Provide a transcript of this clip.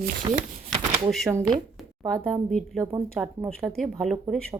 মিশিয়ে ওর সঙ্গে বাদাম, বিট লবণ, চাট মশলা দিয়ে ভালো করে সব।